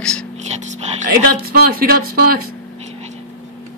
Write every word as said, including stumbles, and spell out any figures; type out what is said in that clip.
We got this box. I got this box. We got this box.